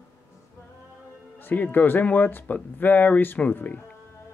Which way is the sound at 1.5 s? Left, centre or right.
Left.